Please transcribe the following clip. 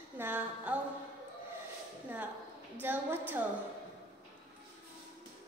The water.